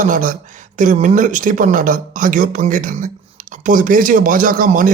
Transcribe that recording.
நாடார், திரு மின்னல் ஸ்டீபன் நாடார் ஆகியோர் பங்கேற்றனர். அப்போது பேசிய பாஜக மாநில.